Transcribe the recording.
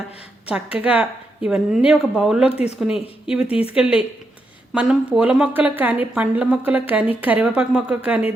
చక్కగా ఇవన్నీ ఒక బౌల్లోకి తీసుకుని ఇవి తీసుకెళ్ళి మనం పూల మొక్కలకు కానీ, పండ్ల మొక్కలకు కానీ, కరివేపాకు మొక్కలకు కానీ.